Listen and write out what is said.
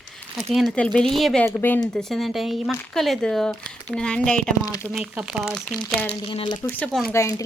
ಅದಕ್ಕೆ ಏನಂತೇಳಿ ಬೆಳಿಯೇ ಬ್ಯಾಗ್ ಬೆಂದು ಚೆಂದಂಟ ಈ ಮಕ್ಕಳದು ಇನ್ನು ಅಂಡೆ ಐಟಮ್ ಆತು, makeup, skin care ಇಂಗೆಲ್ಲ ಪಿಡ್ಸು ಪೋಣು.